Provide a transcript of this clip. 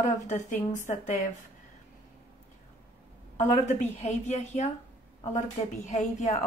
Of the things that they've, a lot of the behavior here, a lot of their behavior, a